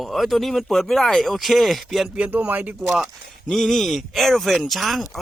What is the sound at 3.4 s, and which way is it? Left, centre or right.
Speech, centre.